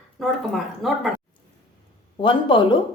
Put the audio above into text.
Note ಮಾಡಿ. ಒಂದು bowl.